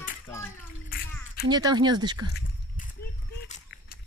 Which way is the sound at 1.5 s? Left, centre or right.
Centre.